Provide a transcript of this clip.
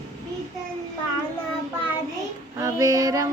Averamaṇī.